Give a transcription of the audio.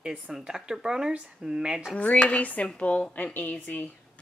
Is some Dr. Bronner's Magic. Really simple and easy.